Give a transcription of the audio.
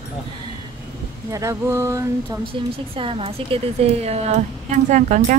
여러분 점심 식사 맛있게 드세요. 항상 건강.